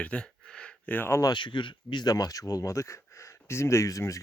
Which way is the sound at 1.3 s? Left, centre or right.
Left.